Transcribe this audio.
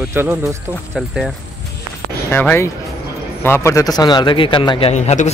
तो चलो दोस्तों चलते हैं। हैं भाई वहाँ पर तो समझ आ रहा था कि करना क्या है, यहाँ तो कुछ।